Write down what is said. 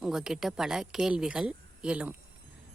உங்ககிட்ட பல கேள்விகள் எழும்.